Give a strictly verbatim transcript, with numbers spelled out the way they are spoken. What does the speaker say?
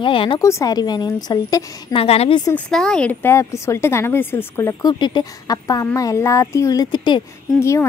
எனக்கும் சாரீ வேணும்னு சொல்லிட்டு நான் கணபதி சில்க்ஸ் தான் எடுப்பேன் அப்படி சொல்லிட்டு கணபதி சில்க்ஸ்குள்ளே கூப்பிட்டுட்டு அப்பா அம்மா எல்லாத்தையும் இழுத்துட்டு இங்கேயும்.